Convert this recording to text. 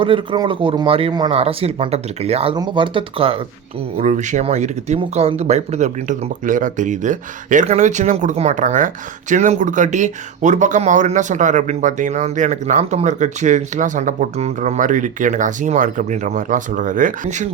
இருக்கிறவங்களுக்கு ஒரு மாதிரியுமான அரசியல் பண்ணுறது இருக்கு இல்லையா, அது ரொம்ப வருத்தத்துக்கு ஒரு விஷயமா இருக்குது. திமுக வந்து பயப்படுது அப்படின்றது ரொம்ப கிளியராக தெரியுது. ஏற்கனவே சின்னம் கொடுக்க மாட்டாங்க. சின்னம் கொடுக்காட்டி ஒரு பக்கம் அவர் என்ன சொல்கிறாரு அப்படின்னு பார்த்தீங்கன்னா வந்து எனக்கு நாம் தமிழர் கட்சிலாம் சண்டை போட்டுன்ற மாதிரி இருக்குது, எனக்கு அசிங்கமாக இருக்குது அப்படின்ற மாதிரிலாம் சொல்கிறாரு. டென்ஷன்.